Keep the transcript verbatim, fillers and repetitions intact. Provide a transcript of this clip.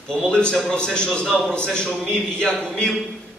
Помолився про все, що знав, про все, що вмів і як умів.